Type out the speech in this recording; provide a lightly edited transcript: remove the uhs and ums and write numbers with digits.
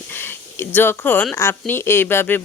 যখন আপনি এইভাবে।